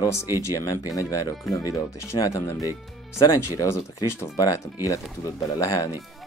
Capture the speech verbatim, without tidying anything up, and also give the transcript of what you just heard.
Rossz á gé em em pé negyvenről külön videót is csináltam nemrég, szerencsére azóta Kristóf barátom életet tudott bele lehelni.